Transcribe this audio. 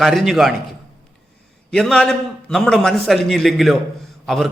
കരഞ്ഞു കാണിക്കും. എന്നാലും നമ്മുടെ മനസ്സലിഞ്ഞില്ലെങ്കിലോ അവർ